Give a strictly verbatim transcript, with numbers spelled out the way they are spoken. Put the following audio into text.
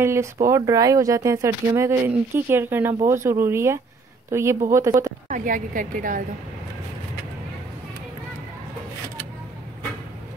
मेरे लिप्स बहुत ड्राई हो जाते हैं सर्दियों में, तो इनकी केयर करना बहुत ज़रूरी है। तो ये बहुत आगे आगे करके डाल दो।